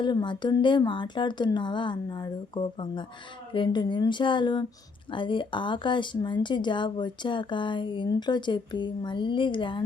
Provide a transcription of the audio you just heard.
మతుండే మాట్లాడుతున్నావా? అన్నాడు కోపంగా. 2 నిమిషాలు. అది ఆకాష్ మంచి జాబ్ వచ్చాక ఇంట్లో చెప్పి మళ్ళీ గ్రాండ్.